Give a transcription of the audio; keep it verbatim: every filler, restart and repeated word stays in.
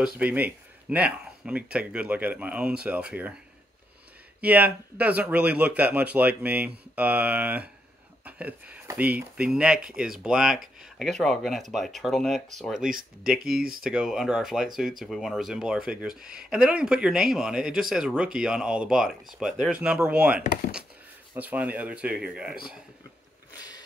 To be me. Now, let me take a good look at it my own self here. Yeah, doesn't really look that much like me. Uh, the, the neck is black. I guess we're all gonna have to buy turtlenecks or at least Dickies to go under our flight suits if we wanna resemble our figures. And they don't even put your name on it. It just says rookie on all the bodies. But there's number one. Let's find the other two here, guys.